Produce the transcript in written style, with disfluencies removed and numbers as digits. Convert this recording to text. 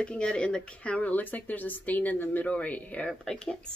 Looking at it in the camera, it looks like there's a stain in the middle right here, but I can't